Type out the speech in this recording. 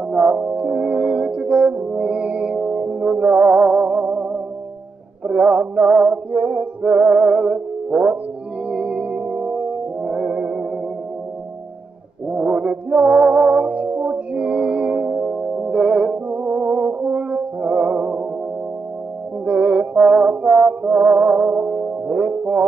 Atât de minunat, prea înalt e să-l poți ține. Unde-aș fugi de Duhul Tău, de fața Ta departe?